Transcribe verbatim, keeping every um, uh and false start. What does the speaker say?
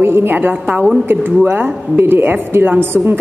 Ini adalah tahun kedua B D F dilangsungkan.